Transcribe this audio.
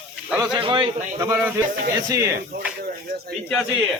Hello છે કોઈ તમારા? 80, 85.